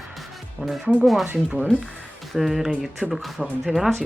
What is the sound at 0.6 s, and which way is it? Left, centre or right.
Speech, right.